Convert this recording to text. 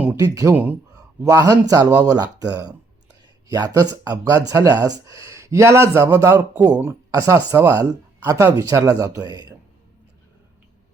मुठीत घेऊन वाहन चालवावं लागतं. यातच अपघात झाल्यास याला जबाबदार कोण, असा सवाल आता विचारला जातोय.